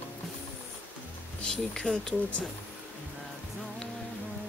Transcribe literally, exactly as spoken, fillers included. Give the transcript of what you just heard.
七颗珠子。